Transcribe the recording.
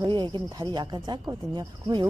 저희 애기는 다리 약간 짧거든요. 그러면.